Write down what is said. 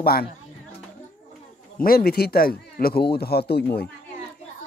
បានមានវិធីទៅលោកគ្រូឧទាហរណ៍ទូចមួយ។